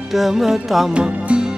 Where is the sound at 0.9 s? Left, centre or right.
Right.